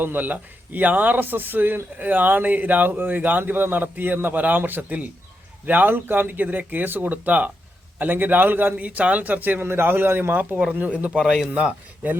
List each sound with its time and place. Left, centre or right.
0.0 s a man's voice: right
11.2 s speech: centre
11.5 s a man's voice: right